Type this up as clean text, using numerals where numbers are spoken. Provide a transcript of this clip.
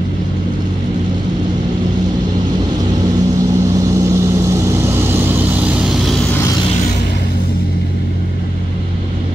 (no speech)